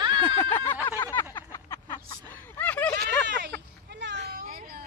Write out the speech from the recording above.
Hi! Hello! Hello.